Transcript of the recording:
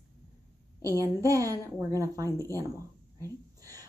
And then we're going to find the animal. Ready?